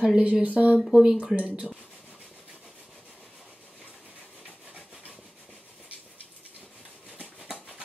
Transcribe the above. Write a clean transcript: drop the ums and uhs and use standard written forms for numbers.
살리실산 포밍 클렌저.